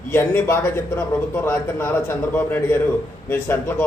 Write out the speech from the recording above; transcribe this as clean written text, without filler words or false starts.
ఇవన్నీ బాగా చెప్తున్న ప్రభుత్వం రాత్రి నారా చంద్రబాబు నాయుడు గారు మేము సెంట్రల్.